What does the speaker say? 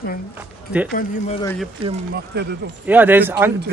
Gibt man ihm oder gibt ihm, macht er das auch? Ja, der ist